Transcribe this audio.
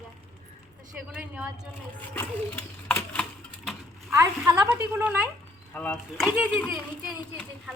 তো সেগুলোই নেওয়ার জন্য এসেছি। আর থালাবাটিগুলো নাই? থালা আছে। এই যে, যে, যে নিচে নিচে যে থালা।